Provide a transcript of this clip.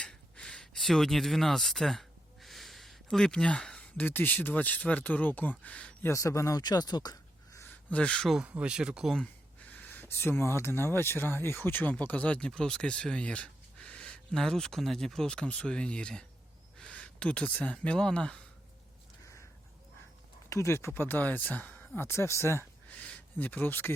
Сьогодні 12 липня 2024 року. Я в себе на участок зайшов вечірком, 7 година вечора, і хочу вам показати дніпровський сувенір. Нагрузку на дніпровському сувенірі. Тут оце Мілана. Тут ось попадається, а це все дніпровський.